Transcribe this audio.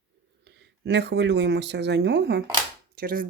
Не хвилюємося за нього. Через